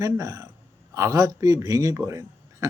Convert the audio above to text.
না, আঘাত পেয়ে ভেঙে পড়েন।